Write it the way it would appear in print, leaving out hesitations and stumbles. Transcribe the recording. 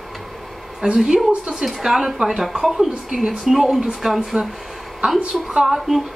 Also hier muss das jetzt gar nicht weiter kochen, das ging jetzt nur um das Ganze anzubraten.